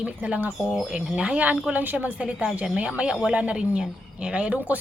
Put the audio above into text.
Na lang ako and hinahayaan ko lang siya magsalita dyan. Maya-maya wala na rin yan. Kaya doon ko.